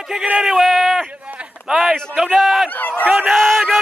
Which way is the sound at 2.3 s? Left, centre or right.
Centre.